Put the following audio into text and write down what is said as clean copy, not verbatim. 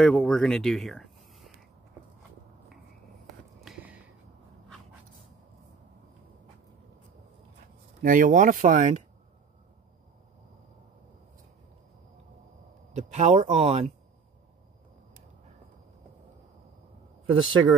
What we're going to do here. Now you'll want to find the power on for the cigarette.